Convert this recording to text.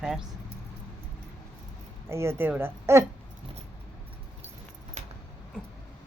Friends. అయ్యో దేవుడా.